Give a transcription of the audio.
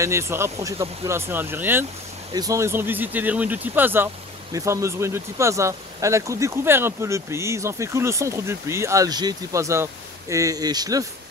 Se rapprocher de la population algérienne. Ils ont visité les ruines de Tipaza, les fameuses ruines de Tipaza. Elle a découvert un peu le pays. Ils ont fait que le centre du pays, Alger, Tipaza et Chlef.